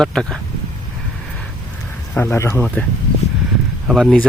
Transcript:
টাকা আল্লাহর রহমতে। আবার নিজে।